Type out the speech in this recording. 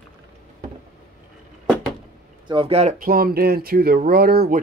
So I've got it plumbed into the rudder, which